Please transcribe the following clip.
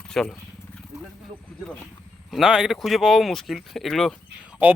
চলো। না, এটা খুঁজে পাওয়াও মুশকিল এগুলো।